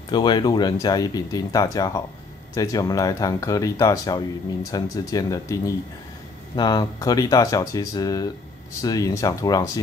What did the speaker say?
各位路人甲乙丙丁，大家好。这一集我们来谈颗粒大小与名称之间的定义。那颗粒大小其实是影响土壤性。